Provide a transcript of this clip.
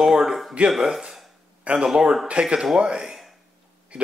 Lord giveth, and the Lord taketh away. He